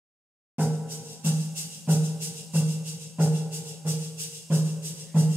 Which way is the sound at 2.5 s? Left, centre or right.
Right.